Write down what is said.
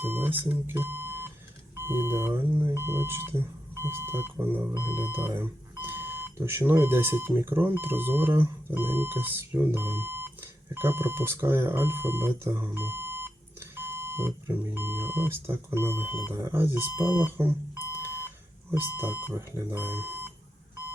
Цілесеньке, ідеальне, як бачите, ось так вона виглядає. Товщиною 10 мікрон, прозора тоненька слюда, яка пропускає альфа, бета, гамма випромінювання. Ось так вона виглядає. А зі спалахом ось так виглядає.